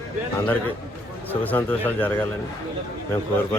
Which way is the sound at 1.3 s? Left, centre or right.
Centre.